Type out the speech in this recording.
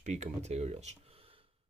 Speaker materials.